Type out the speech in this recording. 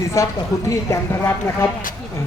ทรัพย์กับคุณพี่จันทรัตน์นะครับ